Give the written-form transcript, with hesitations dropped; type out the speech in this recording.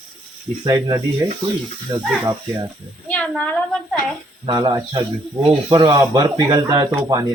इस side नदी है कोई नजदीक आपके यहाँ से? यहाँ नाला पड़ता है। नाला, अच्छा जी. वो ऊपर बर्फ पिघलता है तो पानी।